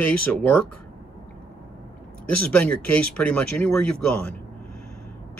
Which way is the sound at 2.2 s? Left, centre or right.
Left.